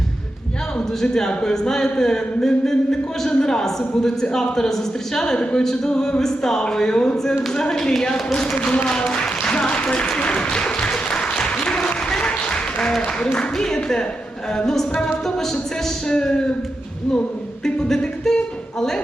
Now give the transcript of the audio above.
Я вам дуже дякую. Знаєте, не кожен раз будуть автора зустрічати такою чудовою виставою. Це взагалі я просто була в захваті. І головне, розумієте, ну, справа в тому, що це ж ну, типу детектив, але